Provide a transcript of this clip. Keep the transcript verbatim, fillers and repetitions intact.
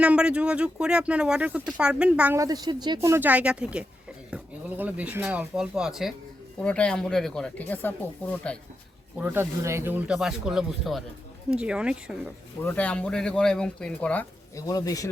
নাম্বারে যোগাযোগ করে আপনারা অর্ডার করতে পারবেন বাংলাদেশের যে কোনো জায়গা থেকে। এগুলো গুলো বেশি নয়, অল্প অল্প আছে। পুরোটাই এমব্রয়ডারি করা, ঠিক আছে আপু? পুরোটাই, পুরোটা জুড়ে, এই যে উল্টা পাশ করলে বুঝতে পারবেন। জি, অনেক সুন্দর। পুরোটাই এমব্রয়ডারি করা এবং পেন করা, এগুলো বেশি।